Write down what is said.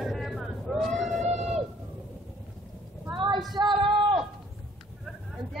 Hi, Shuttle! And